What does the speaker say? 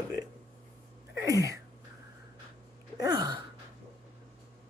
It. Hey. Yeah.